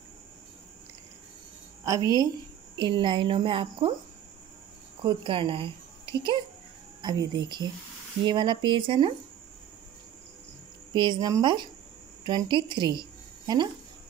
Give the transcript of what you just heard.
अब ये इन लाइनों में आपको खुद करना है, ठीक है। अब ये देखिए, ये वाला पेज है ना, पेज नंबर 23 है ना।